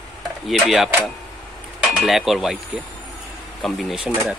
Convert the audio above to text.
ये भी आपका ब्लैक और वाइट के कॉम्बिनेशन में रहता।